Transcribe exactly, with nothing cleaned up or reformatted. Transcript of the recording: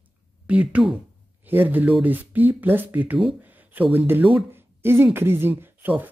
P two. Here the load is P plus P two. So when the load is increasing, so of